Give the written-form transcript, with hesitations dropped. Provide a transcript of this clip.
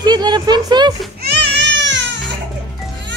Sweet little princess.